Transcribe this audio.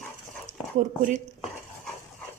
कुरकुरीत.